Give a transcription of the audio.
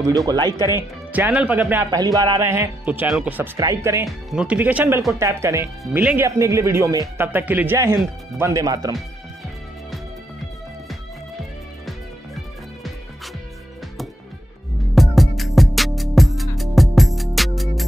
Video को like करें, channel पर अगर अपने आप पहली बार आ रहे हैं तो चैनल को सब्सक्राइब करें, नोटिफिकेशन बेल को टैप करें। मिलेंगे अपने अगले वीडियो में, तब तक के लिए जय हिंद, वंदे मातरम।